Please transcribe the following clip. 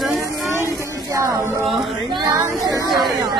心的角落，让。